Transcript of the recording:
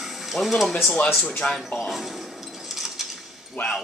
One little missile as to a giant bomb. Wow.